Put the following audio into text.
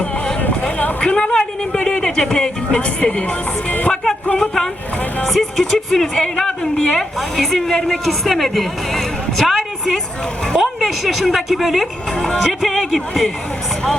Kınalı Ali'nin bölüğü de cepheye gitmek istedi. Fakat komutan siz küçüksünüz evladım diye izin vermek istemedi. Çaresiz 15 yaşındaki bölük cepheye gitti.